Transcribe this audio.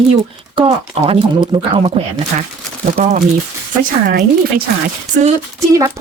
ฮิวก็อ๋ออันนี้ของนุชนุชก็เอามาแขวนนะคะ แล้วก็มีไฟฉายนี่ไฟฉาย ซื้อที่รัด